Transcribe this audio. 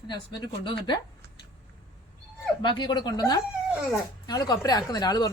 എന്റെ ഹസ്ബൻഡ് കൊണ്ടുവന്നിട്ട് ബാക്കി കൂടെ കൊണ്ടുവന്നാൽ ഞങ്ങൾ കൊപ്പര ആക്കുന്നില്ല. ആള് പറഞ്ഞു.